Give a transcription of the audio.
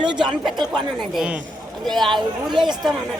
జొన్న పిక్కలు కొన్నానండి. అది ఊరియా ఇస్తాను.